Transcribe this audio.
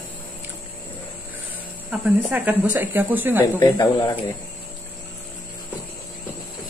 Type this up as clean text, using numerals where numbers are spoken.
Apa nih 50 bos saiki aku sih nggak Tempe tahu larang ya.